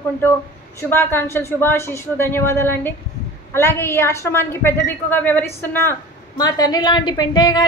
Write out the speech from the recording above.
కోరుకుంటూ శుభాకాంక్షలు, శుభాశీస్సులు, ధన్యవాదాలండి. అలాగే ఈ ఆశ్రమానికి పెద్ద దిక్కుగా వ్యవహరిస్తున్న మా తండ్రి లాంటి పెంటయ్య గారి.